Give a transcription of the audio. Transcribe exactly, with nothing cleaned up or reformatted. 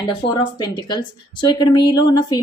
And Four of Pentacles. So ఇక్కడ మీలో ఉన్న ఫీలింగ్.